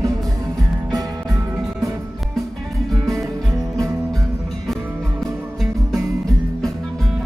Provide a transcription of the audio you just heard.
(no speech)